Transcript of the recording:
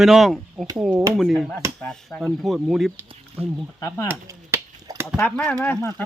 พี่น้อง โอ้โห มื้อนี้มันโพดหมูดิบ ตับมา เอาตับมา มา มา